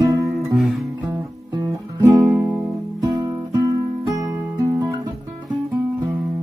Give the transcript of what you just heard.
(no speech)